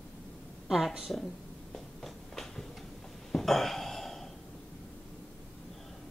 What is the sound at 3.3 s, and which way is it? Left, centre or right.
Burping, centre.